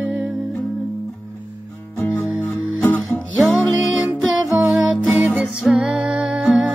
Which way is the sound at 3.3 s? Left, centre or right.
Centre.